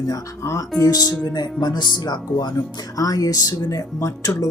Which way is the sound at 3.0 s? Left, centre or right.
Left.